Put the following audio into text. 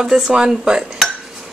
This one, but